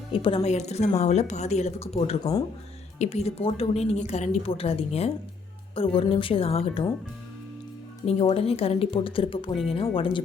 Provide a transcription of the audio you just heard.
இப்போ நம்ம எடுத்துருந்த மாவில் பாதி அளவுக்கு போட்டிருக்கோம். இப்போ இது போட்ட உடனே நீங்கள் கரண்டி போட்டுறாதீங்க. ஒரு நிமிஷம் இது ஆகட்டும். நீங்கள் உடனே கரண்டி போட்டு திருப்ப போனீங்கன்னா உடஞ்சி.